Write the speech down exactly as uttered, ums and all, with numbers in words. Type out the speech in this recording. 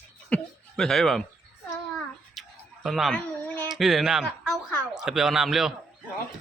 ไม่ใช่แบบ เอาน้ำ หมูเนี่ย นี่เดี๋ยวน้ำ เอาเข่า จะไปเอาน้ำเร็ว